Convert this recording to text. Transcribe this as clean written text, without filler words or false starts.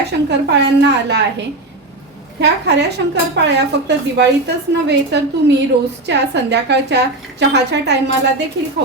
शंकरपाळ्यांना आला आहे. ह्या खाऱ्या शंकरपाळ्या फक्त दिवाळीतच नव्हे तर तुम्ही रोजच्या संध्याकाळच्या चहाच्या टायमाला देखील खाऊ.